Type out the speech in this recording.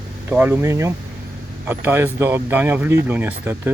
To aluminium, a ta jest do oddania w Lidlu niestety.